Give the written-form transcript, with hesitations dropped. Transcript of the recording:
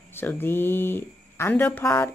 So the under part